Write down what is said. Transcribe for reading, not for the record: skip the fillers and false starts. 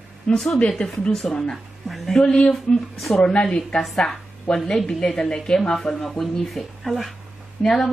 Muso bɛɛ tɛ fudu sɔrɔ na. Dɔli ye sɔrɔ na le ka sa. Walayi bilayi talayi, kɛ m'a fɔ ma ko ɲi fɛ. Ala. Ni Ala.